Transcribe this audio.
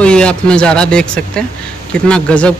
तो ये आप नज़ारा देख सकते हैं कितना गजब।